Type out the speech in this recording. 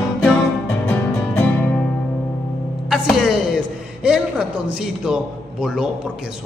Así es, el ratoncito voló porque su